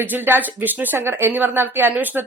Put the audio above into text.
റിജുൽ രാജ്, വിഷ്ണുശങ്കർ എന്നിവർ നടത്തിയ അന്വേഷണത്തിൽ.